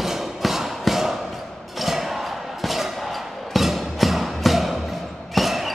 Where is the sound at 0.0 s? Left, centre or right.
Centre.